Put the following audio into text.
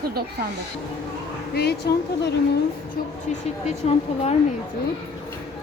9.99. Ve çantalarımız, çok çeşitli çantalar mevcut.